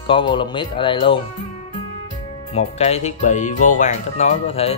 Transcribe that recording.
Có volume mic ở đây luôn. Một cái thiết bị vô vàn kết nối có thể.